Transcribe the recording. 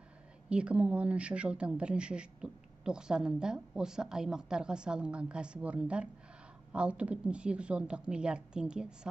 2010 жылдың бірінші тоқсанында осы аймақтарға салынған кәсіпорындар 6,8 миллиард теңге.